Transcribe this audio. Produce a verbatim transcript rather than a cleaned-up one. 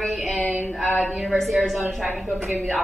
And uh, the University of Arizona Track and Field for giving me the